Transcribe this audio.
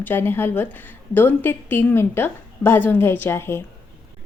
चमच्याने हलवत 2 ते 3 मिनटं भाजून घ्यायचे आहे.